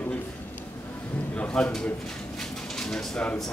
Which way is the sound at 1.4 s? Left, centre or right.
Centre.